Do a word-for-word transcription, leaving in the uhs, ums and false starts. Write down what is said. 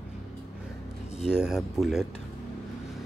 ये है बुलेट।